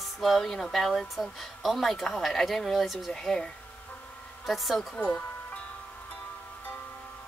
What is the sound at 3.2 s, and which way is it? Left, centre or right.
Speech, centre.